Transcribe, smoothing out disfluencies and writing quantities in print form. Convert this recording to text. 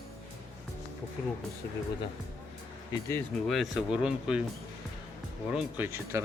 По кругу собі вода іде і змивається воронкою. Воронкою чи.